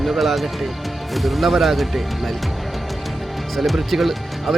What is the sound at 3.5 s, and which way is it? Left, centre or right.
Speech, centre.